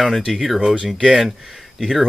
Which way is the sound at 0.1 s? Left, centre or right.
Centre.